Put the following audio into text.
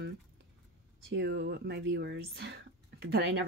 To my viewers that I never